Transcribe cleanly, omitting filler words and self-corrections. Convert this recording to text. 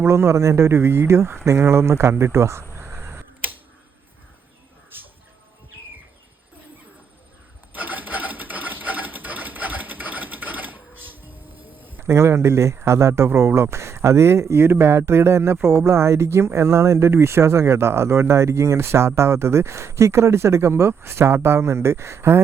എന്ന് പറഞ്ഞ എന്റെ ഒരു വീഡിയോ നിങ്ങളൊന്ന് കണ്ടിട്ട് വാ. നിങ്ങൾ കണ്ടില്ലേ, അതാട്ടോ പ്രോബ്ലം. അത് ഈ ഒരു ബാറ്ററിയുടെ തന്നെ പ്രോബ്ലം ആയിരിക്കും എന്നാണ് എന്റെ ഒരു വിശ്വാസം കേട്ടോ. അതുകൊണ്ടായിരിക്കും ഇങ്ങനെ സ്റ്റാർട്ടാവാത്തത്. കിക്കർ അടിച്ചെടുക്കുമ്പോൾ സ്റ്റാർട്ടാവുന്നുണ്ട്.